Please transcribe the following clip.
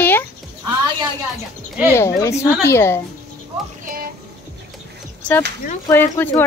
ये सूती है। सब कोई कुछ।